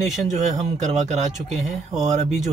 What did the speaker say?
जो है हम करवा कर आ चुके हैं और अभी जो।